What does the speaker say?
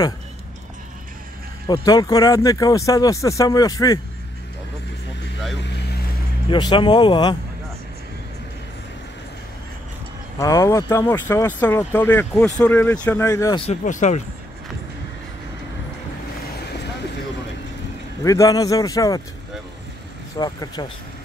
Od toliko radnika sad ostaje samo još vi. Dobro, tu smo pri kraju. Još samo ovo, a? Da. A ovo tamo što je ostalo, to li je kusur ili će negde da se postavlja? Stavi sigurno negde. Vi danas završavate? Trebalo. Svaka čast.